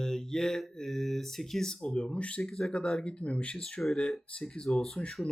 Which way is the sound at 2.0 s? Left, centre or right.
Left.